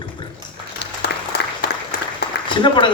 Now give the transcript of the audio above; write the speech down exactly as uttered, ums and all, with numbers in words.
விரும்புகிறேன். சின்ன படங்கள்.